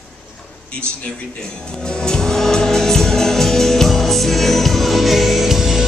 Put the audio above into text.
Each and every day.